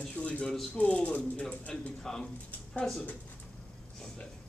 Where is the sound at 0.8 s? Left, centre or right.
Left.